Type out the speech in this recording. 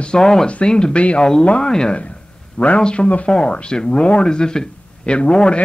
Saw what seemed to be a lion roused from the forest. It roared as if it roared.